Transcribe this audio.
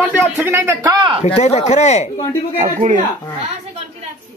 ଅଛି କି ନାଇଁ ଦେଖ। ଫିଟେଇ ଦେଖରେ।